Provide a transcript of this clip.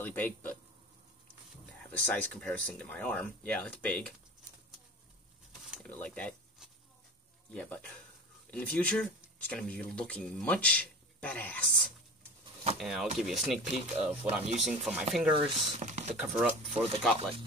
Really big, but have a size comparison to my arm. Yeah, it's big. Maybe like that. Yeah, but in the future, it's going to be looking much badass. And I'll give you a sneak peek of what I'm using for my fingers to cover up for the gauntlet.